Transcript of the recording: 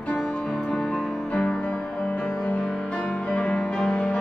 (no speech)